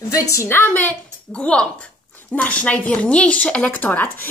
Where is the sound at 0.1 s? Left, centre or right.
Left.